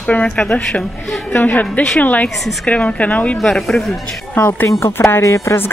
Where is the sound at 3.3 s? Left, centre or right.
Centre.